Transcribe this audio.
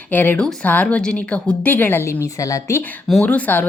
2, ಸಾರ್ವಜನಿಕ ಹುದ್ದೆಗಳಲ್ಲಿ ಮೀಸಲಾತಿ. 3,